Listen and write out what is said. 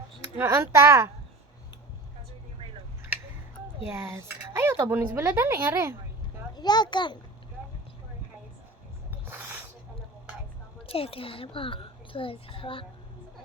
Nga anta. Yes. Ayaw ta bunis bala dali nga re. Yakan.